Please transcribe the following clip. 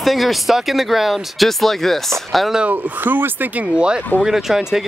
Things are stuck in the ground just like this. I don't know who was thinking what, but we're gonna try and take